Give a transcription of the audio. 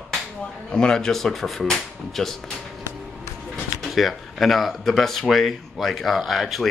I'm gonna just look for food. Just, so yeah. And the best way, like I actually